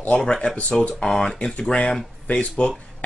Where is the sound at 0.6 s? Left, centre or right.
Left.